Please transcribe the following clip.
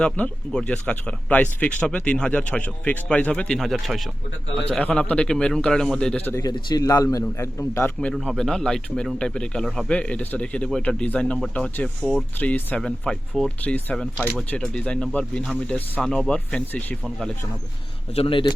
আপনার গর্জিয়াস কাজ করা। প্রাইস ফিক্সড হবে 3600, ফিক্সড প্রাইস হবে 3600। আচ্ছা, এখন আপনাদেরকে মেরুন কালারের মধ্যে এই ড্রেসটা দেখিয়ে দিচ্ছি। লাল মেরুন, একদম ডার্ক মেরুন হবে না, লাইট মেরুন টাইপের এই কালার হবে। এই ড্রেসটা দেখিয়ে দেবো। এটা ডিজাইন নাম্বারটা হচ্ছে 4375, 4375 হচ্ছে এটা ডিজাইন নাম্বার। বিন হামিদের সানোভার fancy chiffon collection হবে। জন্য এই।